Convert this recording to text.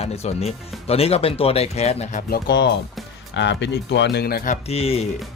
ในส่วนนี้ ตัวนี้ก็เป็นตัว die-cast นะครับ แล้วก็ เป็นอีกตัวหนึ่งนะครับที่